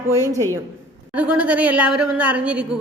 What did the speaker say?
ചെയ്യും. അതുകൊണ്ട് തന്നെ എല്ലാവരും ഒന്ന് അറിഞ്ഞിരിക്കുക.